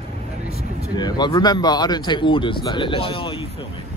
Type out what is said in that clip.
And he's continuing. Yeah, but remember, I don't take orders. Like, why are you filming?